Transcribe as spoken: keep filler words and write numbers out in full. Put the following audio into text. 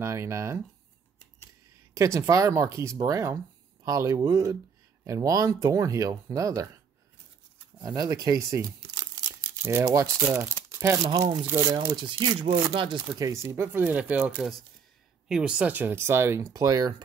ninety-nine. Catching Fire, Marquise Brown, Hollywood, and Juan Thornhill, another, another K C. Yeah, I watched uh, Pat Mahomes go down, which is a huge blow, not just for K C, but for the N F L, 'cause he was such an exciting player.